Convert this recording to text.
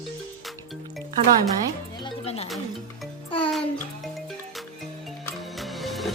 อร่อยไหมเราจะไปไหน